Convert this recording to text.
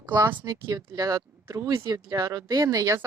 Класників, для друзів, для родини. Я